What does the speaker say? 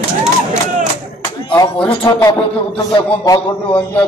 ಆ ವರಿಷ್ಠ ಪಾಪಕ್ಕೆ ಉದ್ಯೋಗ ಹಾಕೊಂಡು ಭಾಳ ದೊಡ್ಡ ಅಂಗಿ.